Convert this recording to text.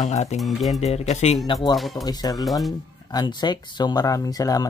Ang ating gender kasi nakuha ko to kay Sir Lon and Sex. So maraming salamat.